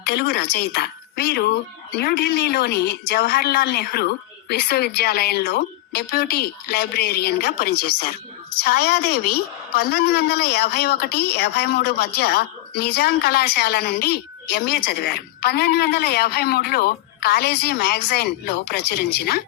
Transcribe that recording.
తెలుగు రచయిత. వీరు న్యూఢిల్లీలోని జవహర్లాల్ నెహ్రూ విశ్వవిద్యాలయంలో డిప్యూటీ లైబ్రేరియన్ గా పనిచేశారు. ఛాయాదేవి 1951-53 మధ్య నిజాం కళాశాల నుండి ఎంఏ చదివారు. 1953లో కాలేజీ మ్యాగజైన్ లో ప్రచురించిన